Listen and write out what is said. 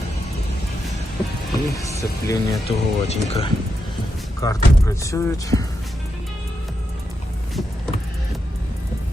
І сцепление туговатенько. Карти працюють.